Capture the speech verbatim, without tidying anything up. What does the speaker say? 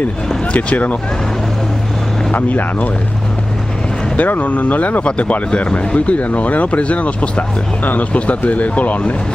Che c'erano a Milano, eh. Però non, non le hanno fatte qua le terme, qui, qui le hanno, le hanno prese e le hanno spostate, ah, hanno spostate le colonne.